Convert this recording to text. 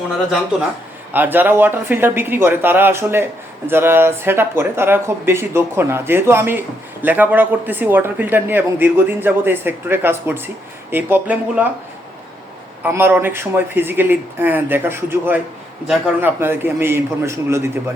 ওনারা জানতো না। আর যারা ওয়াটার ফিল্টার বিক্রি করে তারা আসলে, যারা সেট আপ করে তারা খুব বেশি দক্ষ না। যেহেতু আমি লেখাপড়া করতেছি ওয়াটার ফিল্টার নিয়ে এবং দীর্ঘদিন যাবত এই সেক্টরে কাজ করছি, এই প্রবলেমগুলো আমার অনেক সময় ফিজিক্যালি দেখার সুযোগ হয়, যার কারণে আপনাদেরকে আমি এই ইনফরমেশনগুলো দিতে পারি।